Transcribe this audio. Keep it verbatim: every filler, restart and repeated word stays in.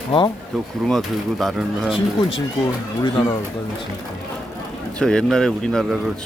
어? 저 구루마 들고 나르는 사람들. 짐꾼, 짐꾼. 우리나라로 따지면 짐꾼. 그쵸, 옛날에 우리나라로.